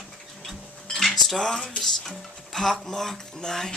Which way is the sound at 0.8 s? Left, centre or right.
Centre.